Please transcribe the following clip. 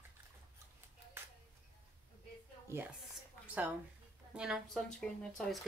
Yes. So, you know, sunscreen, that's always good.